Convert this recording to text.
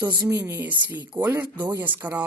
То змінює свій колір до яскравого.